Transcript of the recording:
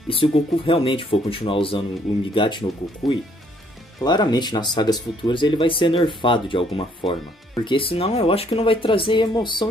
E se o Goku realmente for continuar usando o Migatte no Gokui, claramente nas sagas futuras ele vai ser nerfado de alguma forma. Porque senão eu acho que não vai trazer emoção.